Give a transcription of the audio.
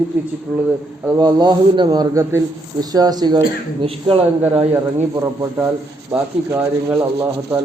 സൂചിപ്പിച്ചിട്ടുള്ളത്. അഥവാ അള്ളാഹുവിന്റെ മാർഗത്തിൽ വിശ്വാസികൾ നിഷ്കളങ്കരായി ഇറങ്ങി പുറപ്പെട്ടാൽ ബാക്കി കാര്യങ്ങൾ അള്ളാഹു താല.